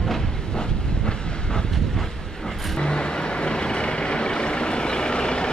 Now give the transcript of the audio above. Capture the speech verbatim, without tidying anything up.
(no speech)